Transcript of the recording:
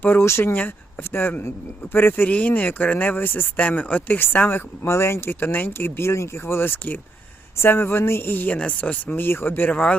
Порушення периферійної кореневої системи, отих самих маленьких, тоненьких, біленьких волосків. Саме вони і є насосом, ми їх обірвали.